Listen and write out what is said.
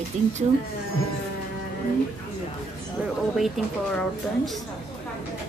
Waiting too. We're all waiting for our turns.